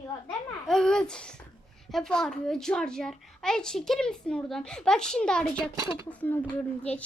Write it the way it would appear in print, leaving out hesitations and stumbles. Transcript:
Değil mi? Evet. Hep ağrıyor car car. Ay, çeker misin oradan? Bak şimdi arayacak, sopasını vururum diye.